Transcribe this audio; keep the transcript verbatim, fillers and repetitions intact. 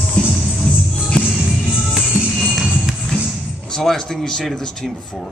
What's the last thing you say to this team before?